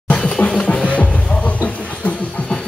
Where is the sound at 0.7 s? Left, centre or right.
Left.